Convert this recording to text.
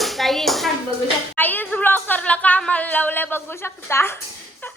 काही छान बघू शकता. काहीच ब्लॉकरला कामाला लावलंय, बघू शकता.